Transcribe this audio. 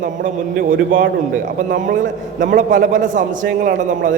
നമ്മുടെ മുന്നിൽ ഒരുപാടുണ്ട്. അപ്പം നമ്മളെ പല പല സംശയങ്ങളാണ് നമ്മൾ.